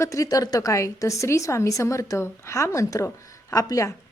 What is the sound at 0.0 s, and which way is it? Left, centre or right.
A woman's voice, left.